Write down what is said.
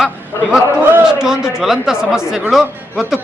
ಇವತ್ತು ಇಷ್ಟೊಂದು ಜ್ವಲಂತ ಸಮಸ್ಯೆಗಳು ಇವತ್ತು.